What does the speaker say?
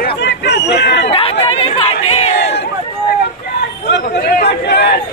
Patil.